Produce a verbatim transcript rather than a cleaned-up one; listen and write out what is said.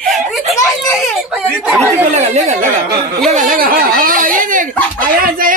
ऋतिक को लगा लगा लगा लगा लगा। हाँ हाँ ये देख आया।